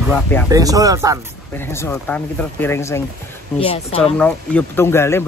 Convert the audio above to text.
Gua api-api. Piring sultan. Piring sultan iki terus piring sing Biasa. Celemno ya tunggale.